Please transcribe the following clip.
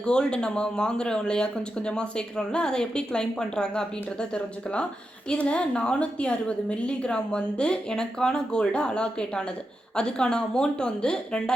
Gold நம்ம வாங்குறோம் இல்லையா, கொஞ்சம் கொஞ்சமாக சேர்க்குறோம்ல, அதை எப்படி கிளைம் பண்ணுறாங்க அப்படின்றத தெரிஞ்சுக்கலாம். இதில் 460 மில்லிகிராம் வந்து எனக்கான கோல்டு அலாகேட் ஆனது. அதுக்கான அமௌண்ட் வந்து.